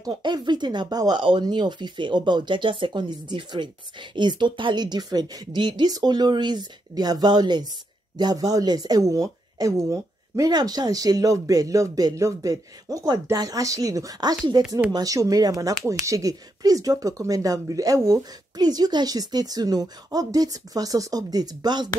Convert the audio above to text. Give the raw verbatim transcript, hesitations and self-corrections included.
Everything about Ooni of Ife, Ọba Ojaja second, is different. Is totally different. The these Oloris, their violence, their violence. Ẹ wò wọ́n, ẹ wò wọ́n. Mariam ṣáà ń ṣe love bird, love bird, love bird. Wọ́n kàn da Ashley nù. Ashley let know máa show Mariam and akó ń ṣege. Please drop your comment down below. Ẹ wo, please, you guys should stay tuned o. Update versus update. Bas.